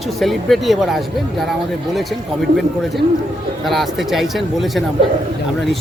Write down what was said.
কিছু সেলিব্রিটি এবার আসবেন, যারা আমাদের বলেছেন, কমিটমেন্ট করেছেন, তারা আসতে চাইছেন, বলেছেন। আমরা।